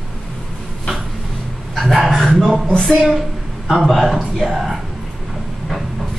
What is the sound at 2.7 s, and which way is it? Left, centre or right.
Speech, left.